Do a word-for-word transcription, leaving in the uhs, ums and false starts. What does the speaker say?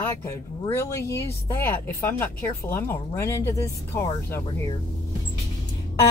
I could really use that. If I'm not careful, I'm gonna run into these cars over here.